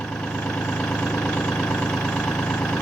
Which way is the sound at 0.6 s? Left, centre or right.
Left.